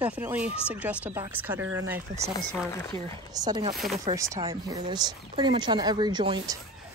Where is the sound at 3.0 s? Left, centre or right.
Centre.